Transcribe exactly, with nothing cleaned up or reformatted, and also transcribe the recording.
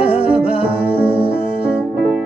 ば。